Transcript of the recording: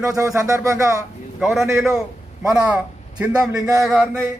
దినోత్సవం సందర్భంగా గౌరవనీయులు మన చిందం లింగయ్య గారిని,